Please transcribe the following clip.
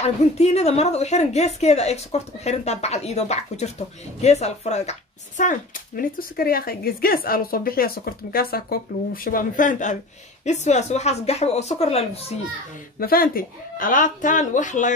Guntiinada marada u xiran geeskeeda ay sokorta ku xirantaa, bacd iyadoo bac ku jirto geesaa la furaa saan mani tusi kar yaa gees gees aa lasoo bixiyaa sokorta, markaasaa koob lagu shubaa. Ma fahanta adi? Iswaas waxaas gaxwa oo sokor laa lagu siiyey, ma fahantay? Alaabtan wax laga.